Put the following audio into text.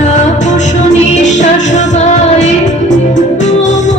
তাপস নিঃশ্বাস বায়ে।